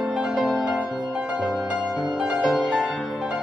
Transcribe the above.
(no speech)